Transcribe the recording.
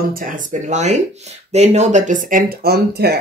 Hunter has been lying. They know that this hunter.